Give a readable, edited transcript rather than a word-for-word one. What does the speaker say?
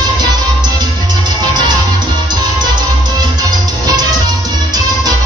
(no speech)